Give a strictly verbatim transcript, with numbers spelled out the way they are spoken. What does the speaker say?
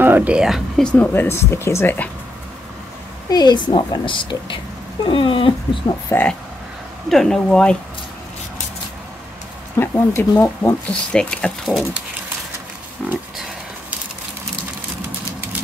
Oh dear, it's not going to stick, is it? It's not going to stick. Mm, it's not fair. I don't know why. That one did not want to stick at all. Right.